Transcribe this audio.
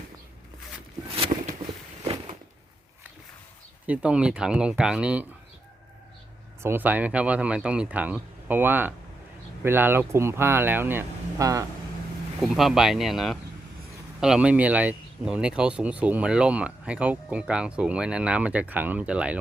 ที่ต้องมีถังตรงกลางนี้ สงสัยไหมครับว่าทำไมต้องมีถัง เพราะว่า เวลาเราคลุมผ้าแล้วเนี่ยผ้า คลุมผ้าใบเนี่ยนะ ถ้าเราไม่มีอะไรหนุนให้เขาสูงๆเหมือนร่มอ่ะให้เขาตรงกลางสูงไว้นะน้ำมันจะขังมันจะไหลลง